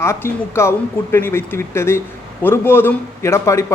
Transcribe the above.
அதிமுகவும் கூட்டணி வைத்துவிட்டது. ஒருபோதும் எடப்பாடி.